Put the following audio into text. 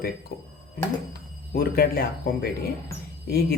ಬೇಕು, ಹುರ್ಗಡ್ಲೆ ಹಾಕ್ಕೊಬೇಡಿ. ಈಗ.